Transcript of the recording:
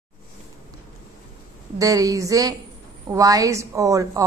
There is a wise owl.